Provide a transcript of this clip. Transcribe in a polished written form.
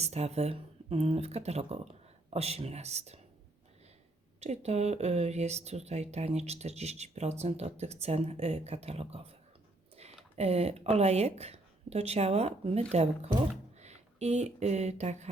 Zestawy w katalogu 18. Czyli to jest tutaj tanie 40% od tych cen katalogowych. Olejek do ciała, mydełko i taka.